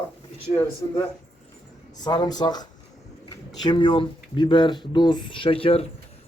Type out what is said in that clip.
İçerisinde sarımsak, kimyon, biber, tuz, şeker.